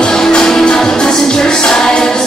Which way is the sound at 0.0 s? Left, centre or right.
Centre.